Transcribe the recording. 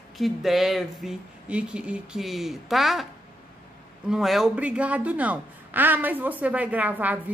Que deve e que tá? Não é obrigado, não. Ah, mas você vai gravar